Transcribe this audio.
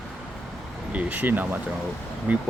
ဒီရှေ့နားမှာကျွန်တော်တို့မီး